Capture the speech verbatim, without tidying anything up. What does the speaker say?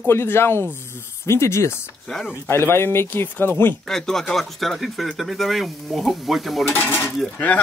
Colhido já há uns vinte dias. Sério? Aí ele vai meio que ficando ruim. É, então aquela costela que a gente fez também, também o boi tinha morrido vinte dias.